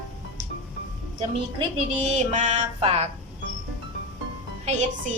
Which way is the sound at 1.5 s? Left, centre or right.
Right.